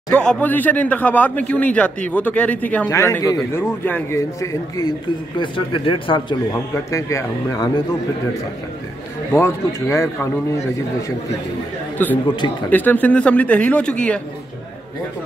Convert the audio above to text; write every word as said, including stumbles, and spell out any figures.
तो अपोजिशन इंतखाबात में क्यों नहीं जाती? वो तो कह रही थी कि हम जाएंगे, जरूर जाएंगे। इनसे इनकी इनकी रिक्वेस्ट के डेढ़ साल चलो, हम कहते हैं कि हमें आने दो, फिर डेढ़ साल करते हैं। बहुत कुछ गैर कानूनी लेजिस्लेशन की गई है, तो इनको ठीक कर। इस टाइम सिंध असम्बली तहलील हो चुकी है।